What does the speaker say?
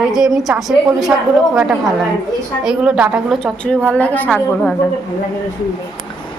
ওই যে এমনি চাষের কলমি শাকগুলো খুব একটা ভালো লাগে, এইগুলো ডাঁটাগুলো চচ্চড়ি ভালো লাগে, শাকগুলো ভালো লাগে। ভালো লাগে রসুন দিয়ে।